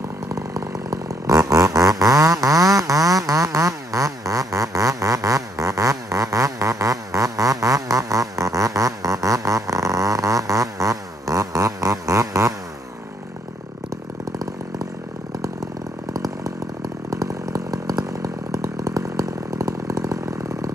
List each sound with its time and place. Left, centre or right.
0.3 s chainsaw: right
16.1 s chainsaw: right